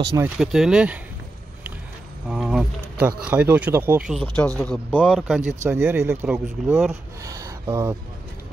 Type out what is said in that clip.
Айтып кетели. Так, айдоочуда коопсуздук жаздыгы бар, кондиционер, электрокүзгүлөр.